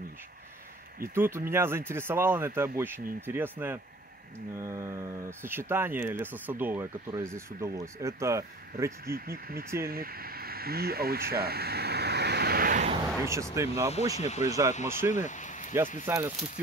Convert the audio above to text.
И тут меня заинтересовало на этой обочине интересное сочетание лесосадовое, которое здесь удалось. Это ракитник, метельник и алыча. Мы сейчас стоим на обочине, проезжают машины. Я специально спустил.